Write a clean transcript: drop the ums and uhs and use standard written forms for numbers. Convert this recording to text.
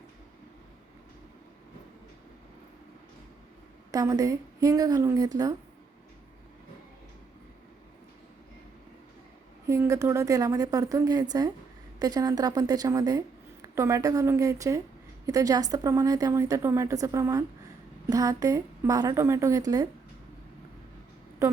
त्यामध्ये हिंग घालून घेतलं. हिंग थोडं तेलामध्ये परतून घ्यायचं आहे. त्याच्यानंतर आपण त्याच्यामध्ये टोमॅटो घालून घ्यायचे. इथं जास्त प्रमाण आहे त्यामुळे इथं टोमॅटोचं प्रमाण 10 ते 12 टोमॅटो घेतले.